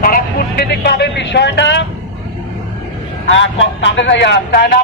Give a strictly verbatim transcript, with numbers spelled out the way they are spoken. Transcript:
তারা কূটনীতিকভাবে বিষয়টা তাদের চায়না।